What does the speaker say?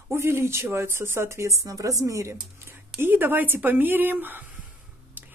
Увеличиваются, соответственно, в размере. И давайте померяем.